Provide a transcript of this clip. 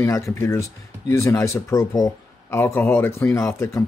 Clean out computers using isopropyl alcohol to clean off the